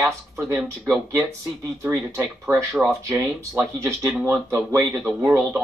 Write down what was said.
Ask for them to go get CP3 to take pressure off James, like he just didn't want the weight of the world.